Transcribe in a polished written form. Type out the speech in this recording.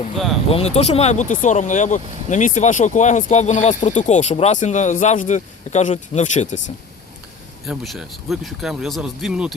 Вам не то, що має бути соромно, я би на місці вашого колеги склав би на вас протокол, щоб раз і назавжди, як кажуть, навчитися. Я вибачаюся. Виключу камеру, я зараз 2 минути.